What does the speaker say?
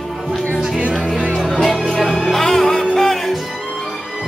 Ah, Punish!